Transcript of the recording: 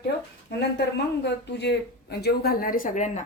ठेव, नंतर मग तुझे जेवू घालणारे सगळ्यांना.